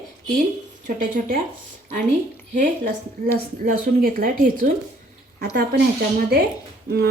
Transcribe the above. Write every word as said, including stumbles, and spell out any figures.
तीन छोट्या छोट्या, आणि हे लस लस लसूण घेतला आहे ठेचून. आता आपण ह्याच्यामध्ये.